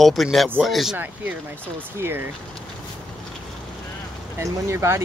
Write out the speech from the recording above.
Hoping that what is not here, my soul's here. And when your body